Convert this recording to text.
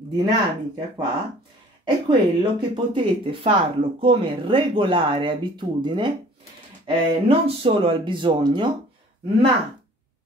Dinamica qua è quello che potete farlo come regolare abitudine, non solo al bisogno, ma